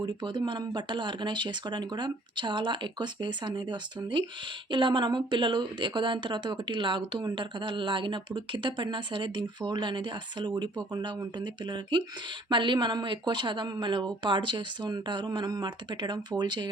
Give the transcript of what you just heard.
ఊడిపోదు. మనం బట్టలు ఆర్గనైజ్ చేసుకోవడానికి కూడా చాలా ఎక్కువ స్పేస్ అనేది వస్తుంది. ఇలా మనము పిల్లలు ఒకదాని తర్వాత ఒకటి లాగుతూ ఉంటారు కదా, అలా లాగినప్పుడు కింద పడినా సరే దీని ఫోల్డ్ అనేది అస్సలు ఊడిపోకుండా ఉంటుంది పిల్లలకి. మళ్ళీ మనము ఎక్కువ శాతం మనం పాడు చేస్తూ ఉంటారు. మనం మడత పెట్టడం, ఫోల్డ్ చేయడం.